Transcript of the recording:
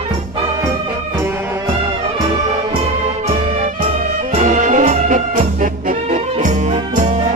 (no speech)